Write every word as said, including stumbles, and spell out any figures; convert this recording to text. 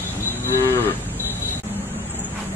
(no speech)